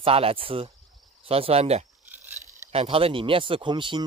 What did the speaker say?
杀来吃，酸酸的。看它的里面是空心。